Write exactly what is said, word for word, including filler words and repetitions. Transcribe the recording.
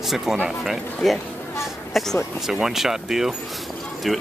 Simple enough, right? Yeah. Excellent. So, it's a one-shot deal. Do it.